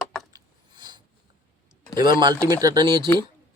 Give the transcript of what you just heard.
এবার মাল্টিমিটারটা নিয়েছি।